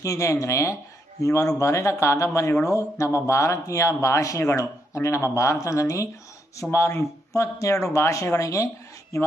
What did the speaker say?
ಇದೆ ಅಂದರೆ, ಇವರು ಬರೆದ ಕಾದಂಬರಿಗಳು ನಮ್ಮ ಭಾರತೀಯ ಭಾಷೆಗಳು, ಅಂದರೆ ನಮ್ಮ ಭಾರತದಲ್ಲಿ ಸುಮಾರು 22 ಭಾಷೆಗಳಿಗೆ.